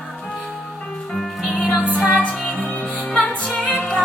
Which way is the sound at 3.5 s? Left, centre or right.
Centre.